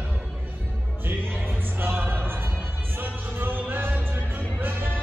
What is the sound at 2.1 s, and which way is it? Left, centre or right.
Music, right.